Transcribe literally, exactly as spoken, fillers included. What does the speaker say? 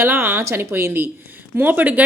చనిపోయింది. మోపెడు.